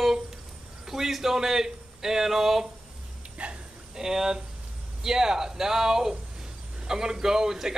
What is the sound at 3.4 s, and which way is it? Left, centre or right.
Bow-wow, right.